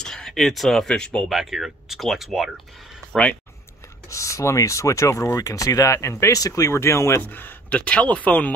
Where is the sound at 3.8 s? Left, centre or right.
Left.